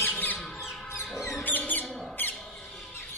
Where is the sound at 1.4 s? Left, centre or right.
Left.